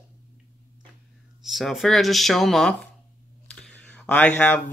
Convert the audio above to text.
So I figure I'd just show them off. I have